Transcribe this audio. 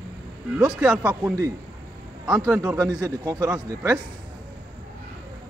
Lorsque Alpha Condé est en train d'organiser des conférences de presse,